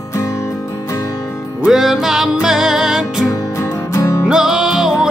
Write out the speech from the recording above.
We're not meant to. No.